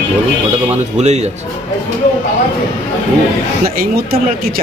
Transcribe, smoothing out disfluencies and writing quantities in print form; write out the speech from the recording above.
বলুন, ওটা তো মানুষ ভুলেই যাচ্ছে। না, এই মুহূর্তে আপনারা কি?